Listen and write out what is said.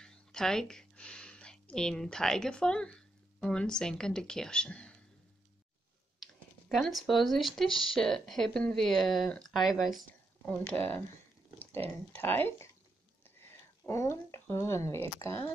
Teig in Teigeform und senken die Kirschen. Ganz vorsichtig heben wir Eiweiß unter den Teig und rühren wir ganz.